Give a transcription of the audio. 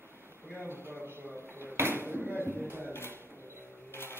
Прям по фотографии на.